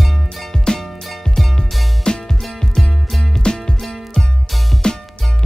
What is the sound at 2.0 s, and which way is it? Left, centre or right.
Music, left.